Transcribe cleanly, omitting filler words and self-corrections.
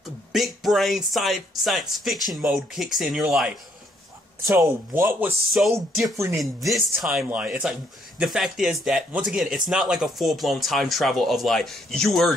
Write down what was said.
big brain science fiction mode kicks in. You're like, so what was so different in this timeline? It's like, the fact is that, once again, it's not like a full-blown time travel of like, you were